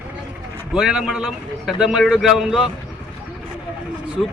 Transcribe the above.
గోనెల మండలం పెద్దమర్రివీడు గ్రామంలో.